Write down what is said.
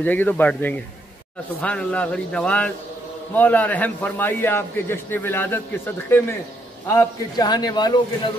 जाएगी तो बांट देंगे। सुभान अल्लाह। गरीब नवाज मौला रहम फरमाइए आपके जश्न विलादत के सदक़े में, आपके चाहने वालों के नज़र।